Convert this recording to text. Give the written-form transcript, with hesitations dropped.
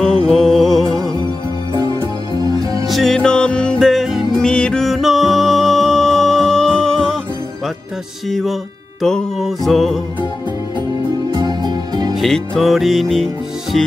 を忍んでみるの。私をどうぞ一人にし。